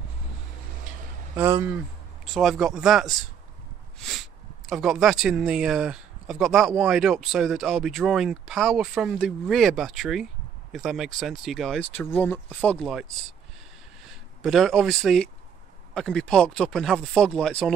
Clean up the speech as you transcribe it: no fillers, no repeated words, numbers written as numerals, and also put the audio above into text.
So I've got that in the I've got that wired up so that I'll be drawing power from the rear battery, if that makes sense to you guys, to run the fog lights. But obviously I can be parked up and have the fog lights on.